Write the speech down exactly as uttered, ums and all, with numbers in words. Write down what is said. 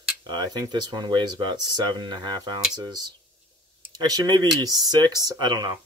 Uh, I think this one weighs about seven and a half ounces. Actually, maybe six. I don't know.